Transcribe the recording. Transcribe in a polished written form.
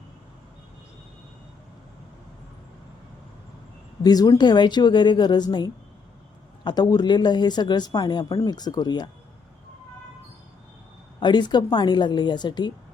भिजवून ठेवायची वगैरे गरज नाही. आता उरलेलं हे सगळंच पाणी आपण मिक्स करूया. 2.5 कप पाणी लागलं यासाठी.